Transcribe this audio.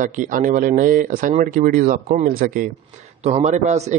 ताकि आने वाले नए असाइनमेंट की वीडियोस आपको मिल सके। तो हमारे पास एक